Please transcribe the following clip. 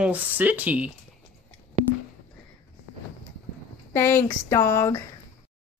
City. Thanks, dog.